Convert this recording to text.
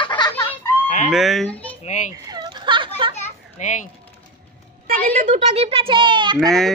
নেই। নেই। নেই। কিন্তু দুটো গিফট আছে। নেই।